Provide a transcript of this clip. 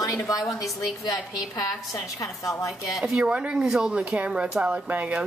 Wanting to buy one of these League VIP packs, and I just kind of felt like it. If you're wondering who's holding the camera, it's I Like Mango.